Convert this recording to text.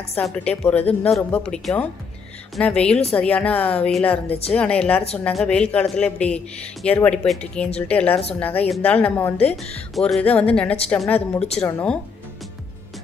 சாப்பிட்டுட்டே போகிறது இன்னும் ரொம்ப பிடிக்கும். ஆனால் வெயிலும் சரியான வெயிலாக இருந்துச்சு. ஆனால் எல்லோரும் சொன்னாங்க வெயில் காலத்தில் இப்படி ஏர்வாடி போயிட்டுருக்கீங்கன்னு சொல்லிட்டு எல்லோரும் சொன்னாங்க. இருந்தாலும் நம்ம வந்து ஒரு இதை வந்து நினச்சிட்டோம்னா அது முடிச்சிடணும்.